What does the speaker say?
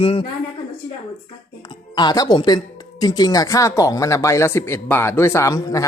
何らかの手段を使って ถ้าผมเป็นจริงๆอ่ะค่ากล่องมันอะใบละ 11 บาทด้วยซ้ำนะครั